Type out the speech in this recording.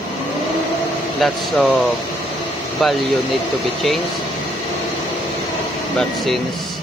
Lots of value need to be changed, but since